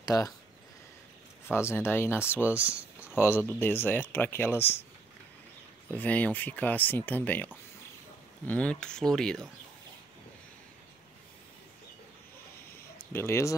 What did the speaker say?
Tá fazendo aí nas suas rosas do deserto para que elas venham ficar assim também, ó. Muito florida, ó. Beleza?